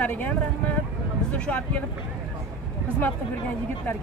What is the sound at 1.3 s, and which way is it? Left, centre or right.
Speech, centre.